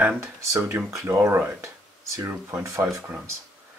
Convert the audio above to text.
And sodium chloride, 0.5 grams.